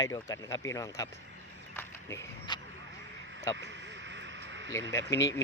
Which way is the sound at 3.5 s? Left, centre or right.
Right.